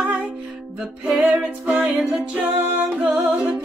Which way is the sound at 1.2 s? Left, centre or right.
Right.